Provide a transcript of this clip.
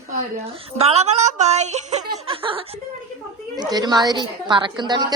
വളവള by. ഇതൊരുമാതിരി Parakkum തളിക.